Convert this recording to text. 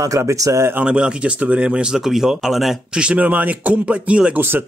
Krabice, anebo nějaký těstoviny nebo něco takového, ale ne. Přišly mi normálně kompletní Lego set.